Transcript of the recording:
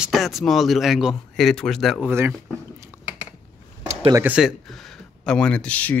Just that small little angle headed towards that over there. But like I said, I wanted to shoot.